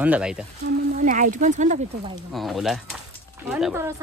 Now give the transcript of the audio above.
हो नि त भाइ त। अनि हाइट पनि छ नि त फेरि त्यो भाइको। अँ होला। होइन तर।